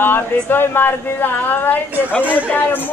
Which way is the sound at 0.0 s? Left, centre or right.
Left.